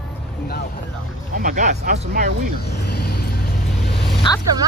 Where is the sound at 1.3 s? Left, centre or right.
Right.